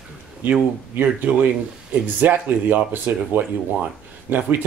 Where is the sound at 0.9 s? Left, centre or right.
Right.